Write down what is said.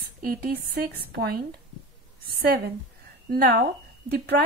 86.7. Now the price